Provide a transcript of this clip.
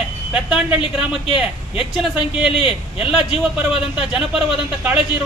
ಪೆತ್ತಾಂಡ್ಲಹಳ್ಳಿ ಗ್ರಾಮಕ್ಕೆ ಹೆಚ್ಚಿನ ಸಂಖ್ಯೆಯಲ್ಲಿ ಎಲ್ಲ ಜೀವಪರವಾದಂಥ ಜನಪರವಾದಂಥ ಕಾಳಜಿ ಇರುವ.